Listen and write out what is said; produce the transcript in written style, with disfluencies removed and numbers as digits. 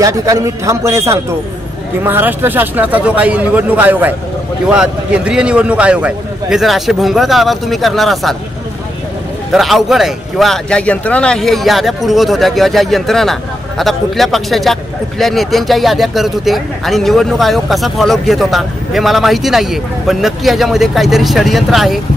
या ठिकाणी मी ठामपणे सांगतो की महाराष्ट्र शासनाचा जो काही निवडणूक आयोग आहे किंवा केंद्रीय निवडणूक आयोग आहे, हे जर असे भोंगळ कारभार तुम्ही करणार असाल तर अवघड आहे. किंवा ज्या यंत्रणा हे याद्या पुरवत होत्या किंवा ज्या यंत्रणा आता कुठल्या पक्षाच्या कुठल्या नेत्यांच्या याद्या करत होते आणि निवडणूक आयोग कसा फॉलोअप घेत होता हे मला माहिती नाही आहे, पण नक्की ह्याच्यामध्ये काहीतरी षडयंत्र आहे.